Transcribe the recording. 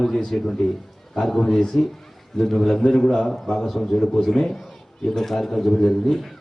చేసేటువంటి కార్యక్రమం చేసి మిమ్మల్ని అందరినీ కూడా భాగస్వామ్యం చేయడం కోసమే ఈ యొక్క కార్యక్రమం చేయడం జరిగింది.